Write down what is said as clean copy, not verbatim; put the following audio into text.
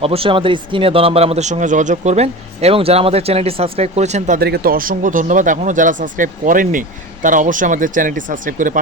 অবশ্যই আমাদের স্ক্রিনে 2 নম্বর আমাদের সঙ্গে যোগাযোগ করবেন। এবং যারা আমাদের চ্যানেলটি সাবস্ক্রাইব করেছেন তাদেরকে তো অসংখ্য ধন্যবাদ। এখনও যারা সাবস্ক্রাইব করেননি তারা অবশ্যই আমাদের চ্যানেলটি সাবস্ক্রাইব করে।